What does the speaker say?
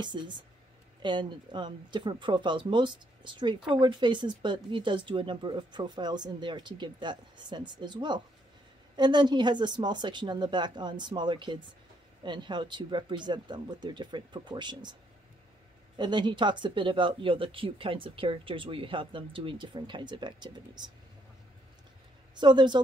Faces and different profiles, most straightforward faces, but he does do a number of profiles in there to give that sense as well. And then he has a small section on the back on smaller kids and how to represent them with their different proportions. And then he talks a bit about, the cute kinds of characters where you have them doing different kinds of activities. So there's a